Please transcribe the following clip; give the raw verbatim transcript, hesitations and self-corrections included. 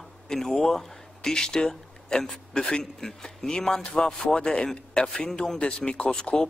in hoher Dichte befinden. Niemand war vor der Erfindung des Mikroskops.